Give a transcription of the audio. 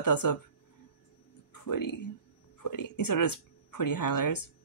Those are pretty, pretty. These are just pretty highlighters.